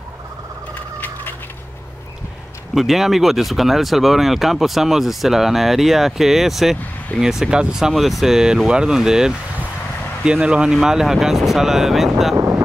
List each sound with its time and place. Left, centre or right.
2.7 s speech: centre
12.4 s wind noise: right